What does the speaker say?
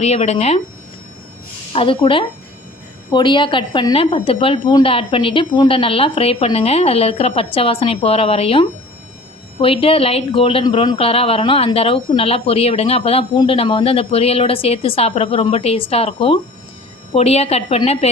பொரிய விடுங்க. அது கூட பொடியாக கட் பண்ண 10 பல் பூண்டை ஆட் பண்ணிவிட்டு பூண்டை நல்லா ஃப்ரை பண்ணுங்கள். அதில் இருக்கிற பச்சை வாசனை போகிற வரையும் போயிட்டு light golden brown கலராக வரணும். அந்த அளவுக்கு நல்லா பொரிய விடுங்க. அப்போ தான் பூண்டு நம்ம வந்து அந்த பொரியலோடு சேர்த்து சாப்பிட்றப்ப ரொம்ப டேஸ்ட்டாக இருக்கும். பொடியாக கட் பண்ண.